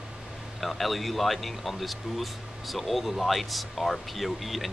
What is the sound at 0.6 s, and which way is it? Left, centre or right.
Speech, centre.